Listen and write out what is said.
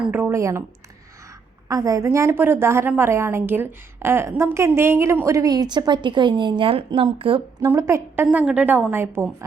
Control ചെയ്യണം. അതായത് ഞാനിപ്പോൾ ഒരു ഉദാഹരണം പറയുകയാണെങ്കിൽ, നമുക്ക് എന്തെങ്കിലും ഒരു വീഴ്ച പറ്റിക്കഴിഞ്ഞ് കഴിഞ്ഞാൽ നമ്മൾ പെട്ടെന്ന് അങ്ങോട്ട് ഡൗണായി പോകും.